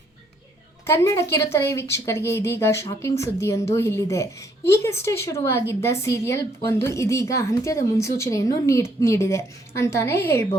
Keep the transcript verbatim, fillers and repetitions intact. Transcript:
ಕನ್ನಡ ಕಿರುತೆರೆ ವೀಕ್ಷಕರಿಗೆ ಇದೀಗ ಶಾಕಿಂಗ್ ಸುದ್ದಿಯೊಂದು ಇಲ್ಲಿದೆ. ಈಗಷ್ಟೇ ಶುರುವಾಗಿದ್ದ ಸೀರಿಯಲ್ ಒಂದು ಇದೀಗ ಅಂತ್ಯದ ಮುನ್ಸೂಚನೆಯನ್ನು ನೀಡಿದೆ ಅಂತಾನೆ ಹೇಳ್ಬೋದು.